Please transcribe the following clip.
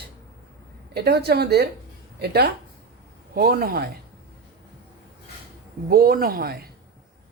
এটা হচ্ছে আমাদের, এটা হোন হয়, বোন হয়।